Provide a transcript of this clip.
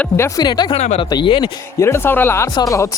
ಡೆಫಿನೆಟಾಗಿ ಹಣ ಬರುತ್ತೆ. ಏನು 2000 ಅಲ್ಲ, 6000 ಅಲ್ಲ, 10.